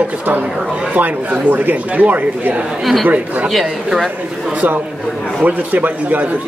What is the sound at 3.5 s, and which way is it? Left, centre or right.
Speech, centre.